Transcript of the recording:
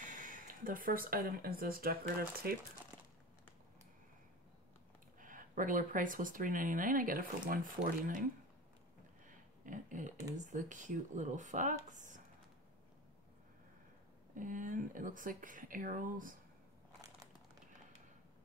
The first item is this decorative tape. Regular price was $3.99. I get it for $1.49. And it is the cute little fox. And it looks like arrows.